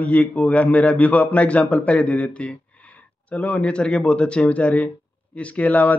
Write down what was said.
ये हो गया मेरा भी, वो अपना एग्जाम्पल पहले दे देते हैं। चलो नेचर के बहुत अच्छे हैं बेचारे। इसके अलावा।